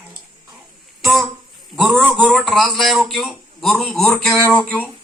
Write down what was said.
तो गोरूरो गोरवट राज लायरो क्यों, गोरून गोर केरारो क्यों?